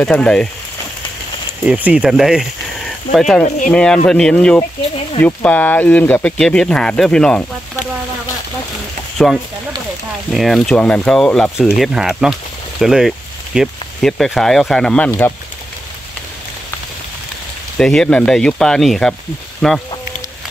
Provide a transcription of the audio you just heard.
ทางใด เอฟซีท่านใด ไปทางแม่นเพิ่นเห็นอยู่ป่าอื่นก็ไปเก็บเห็ดหาดเด้อพี่น้อง ช่วง แม่นช่วงนั้นเขารับซื้อเห็ดหาดเนาะ ก็เลยเก็บเห็ดไปขายเอาค่าน้ำมันครับ แต่เห็ดนั่นได้อยู่ป่านี่ครับ เนาะ